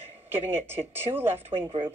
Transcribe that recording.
Giving it to two left-wing groups.